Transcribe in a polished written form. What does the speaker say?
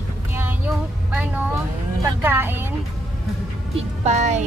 Yan, yung ano, pagkain. Pig pie.